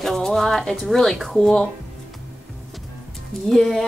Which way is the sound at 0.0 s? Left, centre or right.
Centre.